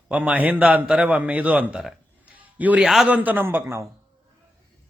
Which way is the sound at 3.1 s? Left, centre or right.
Right.